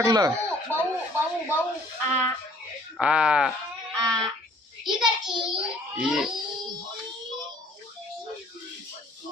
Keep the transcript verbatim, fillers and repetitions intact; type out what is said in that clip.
टाकलं. बाऊ बाऊ बाऊ आ. आ. आ ई कर ई. ई.